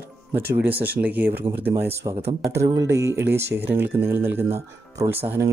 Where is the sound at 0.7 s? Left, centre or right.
Centre.